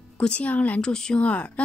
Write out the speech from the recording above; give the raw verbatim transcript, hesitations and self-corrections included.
古清扬拦住薰儿，让。